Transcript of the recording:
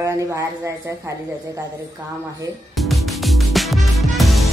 आणि बाहेर जायचं आहे, खाली जायचं आहे, काहीतरी काम आहे.